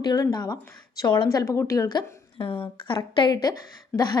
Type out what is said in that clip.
കുട്ടികളുണ്ടാവാം. ചോളം ചിലപ്പോൾ കുട്ടികൾക്ക് കറക്റ്റായിട്ട് ദഹനം.